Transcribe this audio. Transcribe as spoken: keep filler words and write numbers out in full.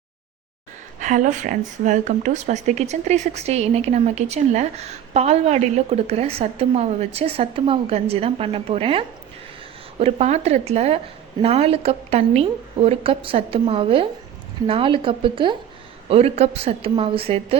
Hello friends, welcome to Swasthi Kitchen three sixty. இன்றைக்கி நம்ம கிச்சனில் பால்வாடியில் கொடுக்குற சத்து மாவை வச்சு சத்து மாவு கஞ்சி தான் பண்ண போகிறேன். ஒரு பாத்திரத்தில் நாலு கப் தண்ணி, ஒரு கப் சத்து மாவு, நாலு கப்புக்கு ஒரு கப் சத்து மாவு சேர்த்து.